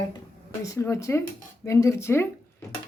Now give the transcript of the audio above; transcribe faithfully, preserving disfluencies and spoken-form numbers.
Whistle வச்சு வெந்துருச்சு.